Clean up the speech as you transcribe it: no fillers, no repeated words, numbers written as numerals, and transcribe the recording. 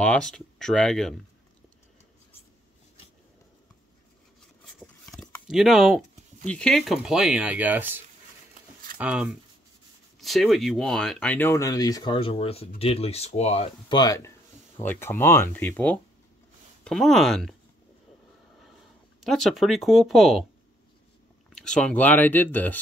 Lost Dragon. You know, you can't complain, I guess. Say what you want. I know none of these cards are worth diddly squat, but, like, come on, people. Come on. That's a pretty cool pull. So I'm glad I did this.